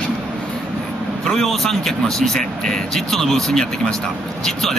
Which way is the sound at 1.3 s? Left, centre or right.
Centre.